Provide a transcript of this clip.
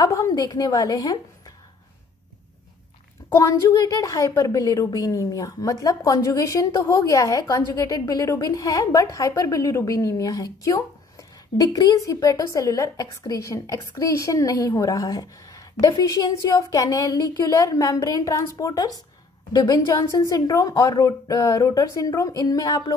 अब हम देखने वाले हैं कॉन्जुगेटेड हाइपरबिलिरुबिनीमिया, मतलब कॉन्जुगेशन तो हो गया है, कॉन्जुगेटेड बिलिरुबिन है बट हाइपरबिलिरुबिनीमिया है। क्यों? Decrease hepatocellular excretion, excretion नहीं हो रहा है। Deficiency of canalicular membrane transporters, Dubin Johnson syndrome और रोटर सिंड्रोम, इनमें आप लोग।